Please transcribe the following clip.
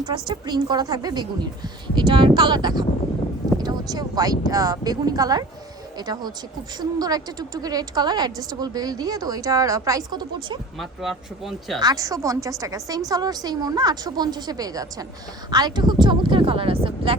কন্ট্রাস্টে print করা থাকবে বেগুনির। এটার কালার দেখাবো। এটা হচ্ছে হোয়াইট বেগুনি কালার। এটা হচ্ছে খুব সুন্দর একটা টুকটুকে red colour, adjustable belt দিয়ে। তো এটার প্রাইস কত পড়ছে? মাত্র 850। 850 টাকা। সেম সালোয়ার, সেম ওড়না, 850-এ পেয়ে যাচ্ছেন। আরেকটা খুব চমৎকার কালার আছে, ব্ল্যাক।